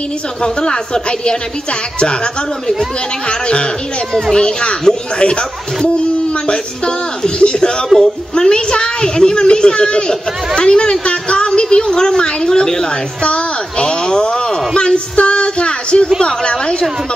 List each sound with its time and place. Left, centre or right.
0.4 s a woman's voice: left
3.3 s a woman's voice: left
7.2 s a woman's voice: left
7.9 s a man's voice: centre
8.4 s a woman's voice: left
15.1 s music: left
16.2 s a woman's voice: left